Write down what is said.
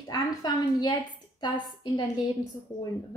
Anfangen jetzt, das in dein Leben zu holen.